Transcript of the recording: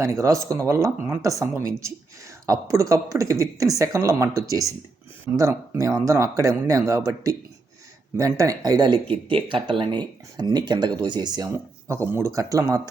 దానికి రాసుకున్న వల్ల మంట సంభవించి అప్పటికప్పటికి వితిన్ సెకండ్లో మంట వచ్చేసింది. మేమందరం అక్కడే ఉండాం కాబట్టి వెంటనే హైడ్రాలిక్ ఎత్తి కట్టలని అన్నీ కిందకు తోసేసాము. ఒక 3 కట్టలు మాత్రం.